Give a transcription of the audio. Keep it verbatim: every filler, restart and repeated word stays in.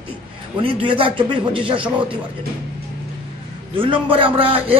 উনি দুই হাজার চব্বিশ পঁচিশের সভাপতি হওয়ার জন্য। দুই নম্বরে আমরা।